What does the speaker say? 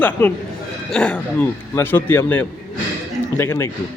দারুণ। না সত্যি আপনি দেখেন না একটু।